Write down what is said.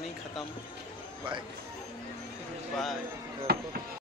खत्म। Bye bye.